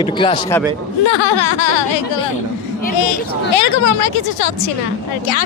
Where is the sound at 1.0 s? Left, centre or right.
Left.